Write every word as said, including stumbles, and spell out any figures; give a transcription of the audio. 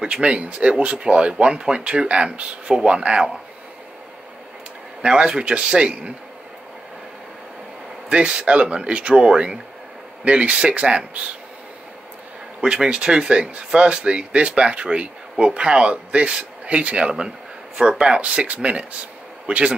Which means it will supply one point two amps for one hour. Now, as we've just seen, this element is drawing nearly six amps, which means two things. Firstly, this battery will power this heating element for about six minutes, which isn't